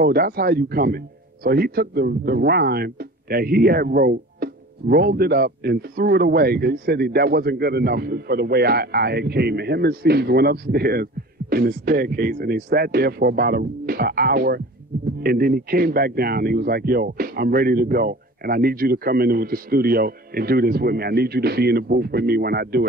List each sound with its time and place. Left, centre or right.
0.0 s speech: right